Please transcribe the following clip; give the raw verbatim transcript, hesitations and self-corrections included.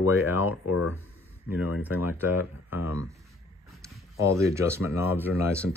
Way out or, you know, anything like that. Um, all the adjustment knobs are nice and